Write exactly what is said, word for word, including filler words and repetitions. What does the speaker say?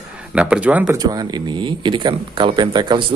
Nah, perjuangan-perjuangan ini, ini kan kalau Pentacles itu.